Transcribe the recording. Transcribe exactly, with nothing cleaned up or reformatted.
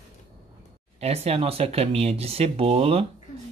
Essa é a nossa caminha de cebola.